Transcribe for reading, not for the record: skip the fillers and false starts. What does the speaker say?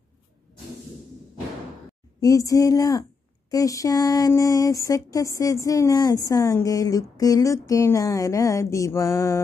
इजला कशान सखा सजना सांग लुक लुकणारा दिवा.